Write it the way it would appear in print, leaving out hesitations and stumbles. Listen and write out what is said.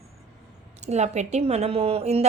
ఇలా పెట్టి మనము.